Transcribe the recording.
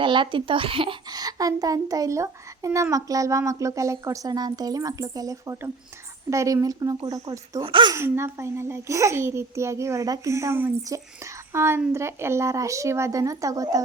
ಎಲ್ಲ ತಿಂತವ್ರೆ ಅಂತ ಅಂತ ಇದ್ಲು. ಇನ್ನು ಮಕ್ಕಳಲ್ವಾ, ಮಕ್ಳು ಕೈಲೇ ಕೊಡ್ಸೋಣ ಅಂತೇಳಿ ಮಕ್ಳು ಕೈಲೇ ಫೋಟೋ ಡೈರಿ ಮಿಲ್ಕ್ನು ಕೂಡ ಕೊಡಿಸ್ತು. ಇನ್ನು ಫೈನಲಾಗಿ ಈ ರೀತಿಯಾಗಿ ಹೊರಡೋಕ್ಕಿಂತ ಮುಂಚೆ ಅಂದರೆ ಎಲ್ಲರ ಆಶೀರ್ವಾದನೂ ತಗೋತವ್ರೆ.